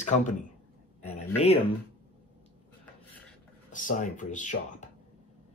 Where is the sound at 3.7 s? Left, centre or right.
Left.